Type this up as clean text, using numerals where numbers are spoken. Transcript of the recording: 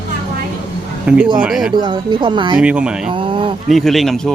มันมี ดูเอา ความหมายนะ เด้อดูเอามีความหมาย ไม่มีความหมาย อ๋อ นี่คือเลขนำโชค